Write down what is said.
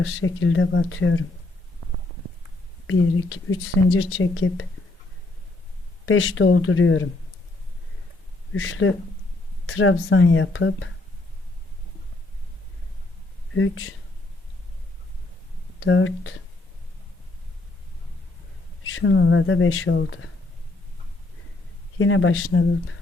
Şekilde batıyorum. 1 2 3 zincir çekip 5 dolduruyorum. Üçlü trabzan yapıp 3 4 şununla da 5 oldu. Yine başına.